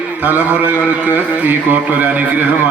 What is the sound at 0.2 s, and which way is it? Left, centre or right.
Speech, right.